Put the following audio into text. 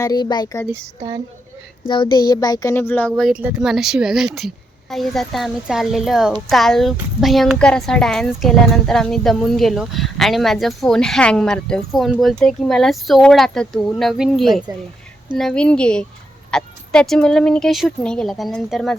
अरे बायका दिसतात, जाऊ दे. हे बायकाने ब्लॉग बघितलं तर मला शिव्या घालतील. गाईज, आता आम्ही चाललेलो आहो. काल भयंकर असा डान्स केल्यानंतर आम्ही दमून गेलो आणि माझा फोन हँग मारतोय. फोन बोलतोय की मला सोड आता, तू नवीन घे, नवीन घे. त्याच्यामुळे मी काही शूट नाही केला. त्यानंतर माझा.